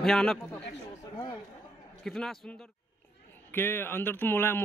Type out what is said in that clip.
भयानक, कितना सुंदर के अंदर तो मुलायम।